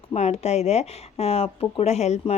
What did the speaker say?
ಮಾಡ್ತಾ ಇದೆ. ಅಪ್ಪು ಕೂಡ ಹೆಲ್ಪ್.